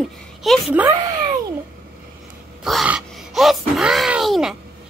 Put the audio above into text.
It's mine! It's mine!